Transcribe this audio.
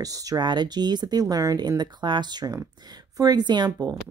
Strategies that they learned in the classroom. For example,